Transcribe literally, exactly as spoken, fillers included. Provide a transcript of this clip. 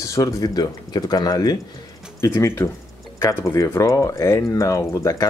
Σε short video για το κανάλι. Η τιμή του κάτω από δύο ευρώ, ένα ογδόντα.